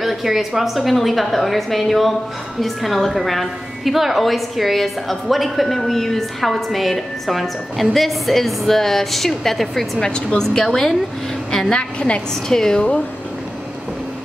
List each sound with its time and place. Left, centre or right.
0.0 s a woman's voice: centre
11.7 s a woman's voice: left
12.4 s a woman's voice: centre